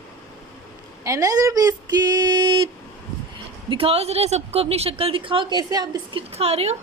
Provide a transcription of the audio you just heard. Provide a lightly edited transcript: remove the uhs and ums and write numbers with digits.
Another biscuit. दिखाओ जरा सबको अपनी शक्ल दिखाओ, कैसे आप बिस्किट खा रहे हो।